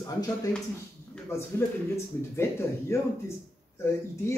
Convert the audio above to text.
Anschaut, denkt sich, was will er denn jetzt mit Wetter hier? Und die Idee